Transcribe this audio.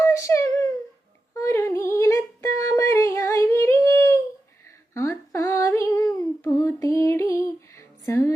ഒരു നീലത്താമരയായി വിരിയേ, ആത്മാവിൻ പൂ തേടി.